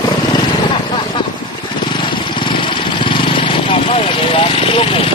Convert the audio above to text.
Apa ya kayak kilong ya?